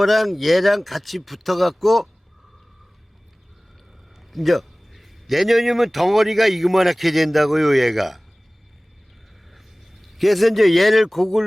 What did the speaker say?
얘랑 같이 붙어갖고 이제 내년이면 덩어리가 이그만하게 된다고요, 얘가. 그래서 이제 얘를 곡을.